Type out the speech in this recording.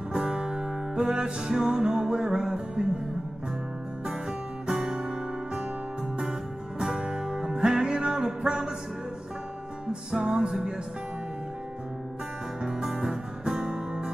But I sure know where I've been. I'm hanging on to promises and songs of yesterday.